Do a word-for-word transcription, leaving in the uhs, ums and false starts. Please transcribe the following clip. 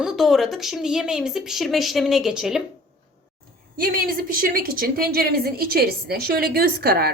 Doğradık. Şimdi yemeğimizi pişirme işlemine geçelim. Yemeğimizi pişirmek için tenceremizin içerisine şöyle göz kararı.